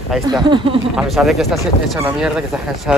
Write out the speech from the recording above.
Ahí está. A pesar de que estás hecha una mierda, que estás cansada.